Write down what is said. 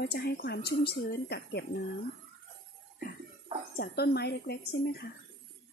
ก็จะให้ความชุ่มชื้นกักเก็บน้ำ ค่ะ จากต้นไม้เล็กๆใช่ไหมคะ?